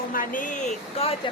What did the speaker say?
มานี่ก็จะ